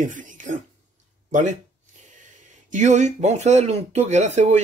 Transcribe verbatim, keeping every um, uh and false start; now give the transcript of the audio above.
Finica, ¿vale? Y hoy vamos a darle un toque a la cebolla.